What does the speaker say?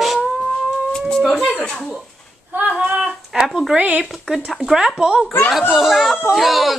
Bow ties are cool. Ha ha. Apple grape. Good time. Grapple. Grapple. Grapple. Yes.